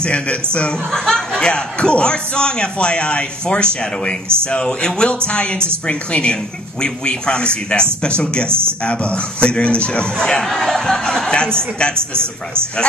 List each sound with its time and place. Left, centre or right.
0.0 s a man's voice: left
0.9 s a man's voice: centre
8.5 s speech: right
8.8 s a man's voice: left
10.1 s speech: centre
10.4 s speech: centre
11.2 s a man's voice: left